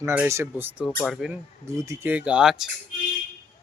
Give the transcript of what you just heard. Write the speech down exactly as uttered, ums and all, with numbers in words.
আপনারা এসে বসতেও পারবেন, দুদিকে গাছ।